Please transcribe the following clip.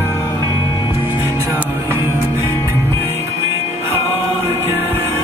So you can make me whole again.